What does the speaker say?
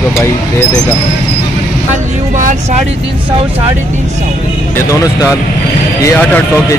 तो भाई दे देगा। न्यू माल 350, 350। ये दोनों स्टॉल ये 800-800 के।